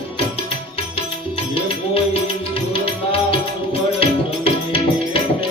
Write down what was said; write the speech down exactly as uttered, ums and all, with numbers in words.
જે કોઈ સુરતા સુઘડ સમેટે.